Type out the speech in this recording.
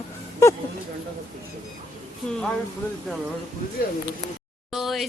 তো এই।